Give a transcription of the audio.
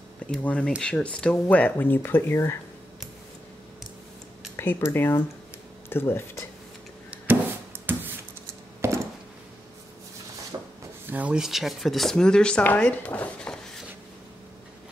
But you want to make sure it's still wet when you put your paper down to lift. I always check for the smoother side.